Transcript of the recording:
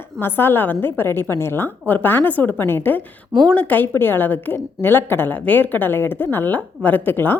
மசாலா வந்து இப்போ ரெடி பண்ணிடலாம். ஒரு பேனை சூடு பண்ணிவிட்டு 3 கைப்பிடி அளவுக்கு நிலக்கடலை, வேர்க்கடலை எடுத்து நல்லா வறுத்துக்கலாம்.